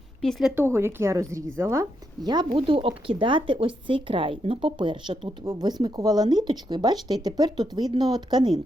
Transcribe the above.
Після того, як я розрізала, я буду обкидати ось цей край. Ну, по-перше, тут висмикувала ниточку, і бачите, і тепер тут видно тканинку.